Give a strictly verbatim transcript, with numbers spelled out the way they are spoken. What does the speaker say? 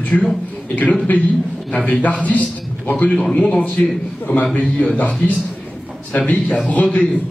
Et que notre pays, qui est un pays d'artistes, reconnu dans le monde entier comme un pays d'artistes, c'est un pays qui a brodé.